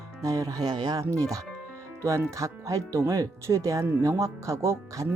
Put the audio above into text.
나열하여야 합니다. 또한 각 활동을 최대한 명확하고